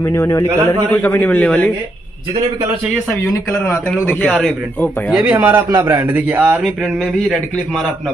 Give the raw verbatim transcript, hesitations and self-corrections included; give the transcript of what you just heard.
नहीं होने वाली, कलर की कोई कमी नहीं मिलने वाली। जितने भी कलर चाहिए सब यूनिक कलर बनाते हैं हम लोग। देखिए आर्मी प्रिंट, ये भी हमारा अपना ब्रांड है। देखिए आर्मी प्रिंट में भी रेड क्लिफ हमारा अपना।